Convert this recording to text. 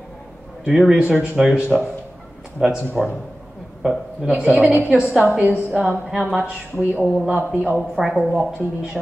Do your research, know your stuff. That's important. But even if your stuff is how much we all love the old Fraggle Rock TV show.